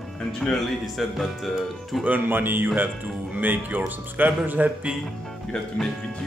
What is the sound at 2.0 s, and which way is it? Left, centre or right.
Speech, right.